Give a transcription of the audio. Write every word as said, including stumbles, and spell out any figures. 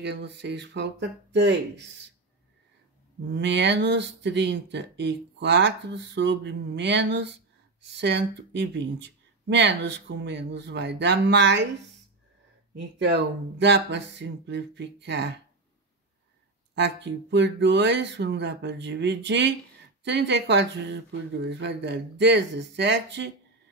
No seis, falta três. Menos trinta e quatro sobre menos cento e vinte. Menos com menos vai dar mais. Então, dá para simplificar aqui por dois, não dá para dividir. trinta e quatro dividido por dois vai dar dezessete.